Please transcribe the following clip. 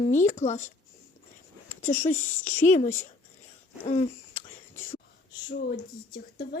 Мій клас. Це щось з чимось. Що, дітях, давай.